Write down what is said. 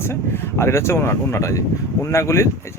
আর এটা হচ্ছে ওড়নাটা, এই যে ওড়নাগুলির এই যে।